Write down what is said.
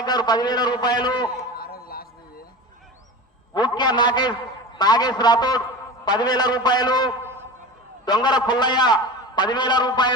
గారు 10,000 రూపాయలు. ముఖ్య నాగేష్ రాథోడ్ 10,000 రూపాయలు. దొంగల పుల్లయ్య 10,000 రూపాయలు.